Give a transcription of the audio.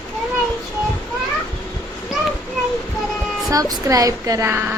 Subscribe करा.